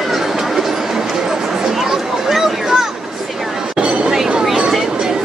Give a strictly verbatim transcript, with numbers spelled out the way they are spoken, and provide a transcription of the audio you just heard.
They redid this.